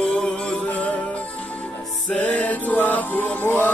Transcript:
C'est toi pour moi.